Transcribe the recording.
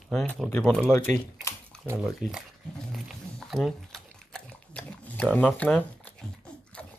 Hey, we'll give one to Loki. Yeah, Loki. Is that enough now?